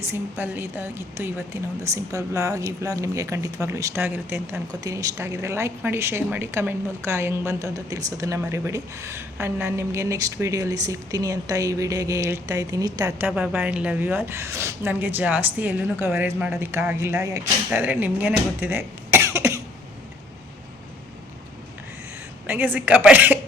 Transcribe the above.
Simple ಇದಾಗಿತ್ತು ಇವತ್ತಿನ ಒಂದು ಸಿಂಪಲ್ ವ್ಲಾಗ್. ಈ ವ್ಲಾಗ್ ನಿಮಗೆ ಖಂಡಿತವಾಗ್ಲೂ ಇಷ್ಟ ಆಗಿರುತ್ತೆ ಅಂತ ಅನ್ಕೋತೀನಿ. ಇಷ್ಟ ಆಗಿದ್ರೆ ಲೈಕ್ ಮಾಡಿ, ಶೇರ್ ಮಾಡಿ, ಕಮೆಂಟ್ ಮೂಲಕ ಹೆಂಗೆ ಬಂತು ಅಂತ ತಿಳಿಸೋದನ್ನು ಮರಿಬೇಡಿ. ಆ್ಯಂಡ್ ನಾನು ನಿಮಗೆ ನೆಕ್ಸ್ಟ್ ವೀಡಿಯೋಲಿ ಸಿಗ್ತೀನಿ ಅಂತ ಈ ವಿಡಿಯೋಗೆ ಹೇಳ್ತಾ ಇದ್ದೀನಿ. Tata, bye bye and love you all. ನನಗೆ ಜಾಸ್ತಿ ಎಲ್ಲೂ ಕವರೇಜ್ ಮಾಡೋದಕ್ಕಾಗಿಲ್ಲ, ಯಾಕೆ ಅಂತಂದರೆ ನಿಮಗೇನೆ ಗೊತ್ತಿದೆ, ನನಗೆ ಸಿಕ್ಕಾಪಟ್ಟೆ.